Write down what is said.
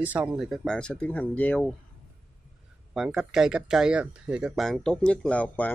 Xong thì các bạn sẽ tiến hành gieo. Khoảng cách cây cách cây thì các bạn tốt nhất là khoảng.